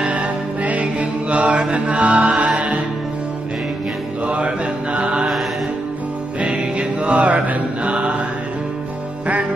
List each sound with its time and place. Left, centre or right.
0.0 s music: right
4.3 s music: right
5.0 s mantra: right
6.4 s mantra: right